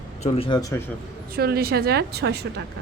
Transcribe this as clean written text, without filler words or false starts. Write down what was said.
40,600। 40,600 টাকা।